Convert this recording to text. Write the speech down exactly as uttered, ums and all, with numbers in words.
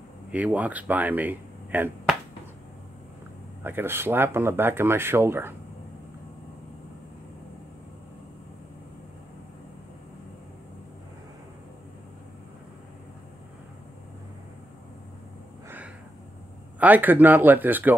He walks by me, and I get a slap on the back of my shoulder. I could not let this go.